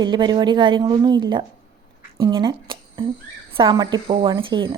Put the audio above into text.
വലിയ പരിപാടി കാര്യങ്ങളൊന്നും ഇല്ല, ഇങ്ങനെ സാമട്ടി പോവുകയാണ് ചെയ്യുന്നത്.